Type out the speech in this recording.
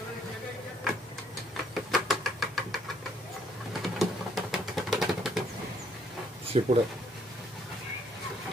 शेपूट.